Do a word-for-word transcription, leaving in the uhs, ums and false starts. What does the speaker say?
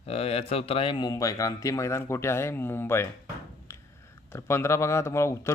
याचं उत्तर आहे मुंबई. क्रांती मैदान कुठे आहे? मुंबई. तर पंधरा बघा, तुम्हाला उत्तर.